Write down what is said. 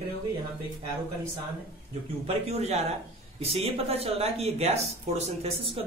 रहे होगे यहाँ पे एक एरो का निशान है जो कि ऊपर की ओर जा रहा है। इससे ये पता चल रहा है कि ये गैस फोटोसिंथेसिस के